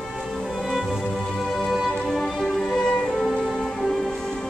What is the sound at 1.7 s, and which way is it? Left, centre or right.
Music, centre.